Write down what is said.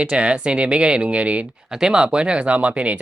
တန်စင်တင်ပေးခဲ့တဲ့လူငယ်တွေအသင်းမှာပွဲထွက်ကစားသမားဖြစ်နေ။